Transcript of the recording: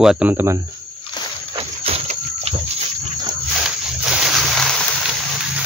Kuat teman-teman.